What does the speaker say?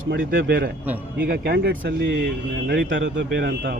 ಮಾಡಿದ್ದೇ ಬೇರೆ, ಈಗ ಕ್ಯಾಂಡಿಡೇಟ್ಸ್ ಅಲ್ಲಿ ನಡೀತಾ ಇರೋದು ಬೇರೆ ಅಂತ.